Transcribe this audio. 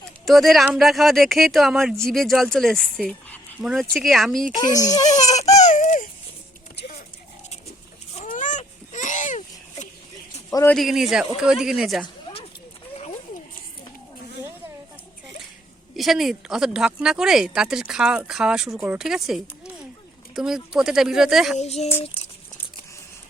তোদের আমরা খাওয়া দেখেই তো আমার জিভে জল চলে এসছে, মনে হচ্ছে কি আমি খেয়ে নিই। ওর ওইদিকে নিয়ে যা, ওকে ওইদিকে নিয়ে যা। ঈশানি, অত ঢক না করে তাড়াতাড়ি খাওয়া শুরু করো, ঠিক আছে? তুমি প্রতিটা ভিডিওতে।